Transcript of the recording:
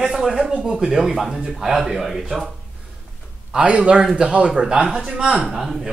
해석을 해보고 그 내용이 맞는지 봐야 돼요. 알겠죠? I learned, however. 난 하지만 나는.